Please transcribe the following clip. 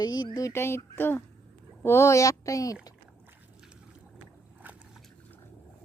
ইট দুইটা ইট তো, ও একটা ইট।